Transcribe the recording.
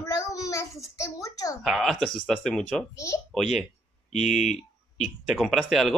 Luego me asusté mucho. Ah, ¿te asustaste mucho? Sí. Oye, ¿y te compraste algo?